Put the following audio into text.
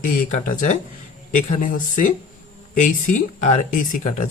এই এ কাটা যায়, এখানে হচ্ছে এই সি আর এই সি কাটা।